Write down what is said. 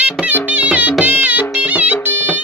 (no speech)